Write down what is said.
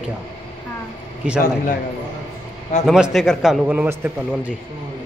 क्या? हाँ। किसा लगा? नमस्ते कर कानू को, नमस्ते पहलवान जी।